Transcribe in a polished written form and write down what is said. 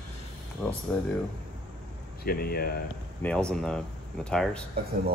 What else did I do? Did you get any nails in the tires? I cleaned.